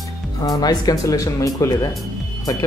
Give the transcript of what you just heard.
Noise cancellation mic hole ಇದೆ, ಅದಕ್ಕೆ.